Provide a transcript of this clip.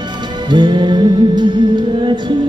人的情。